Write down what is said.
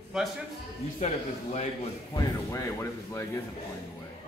Questions? You said if his leg was pointed away, what if his leg isn't pointed away?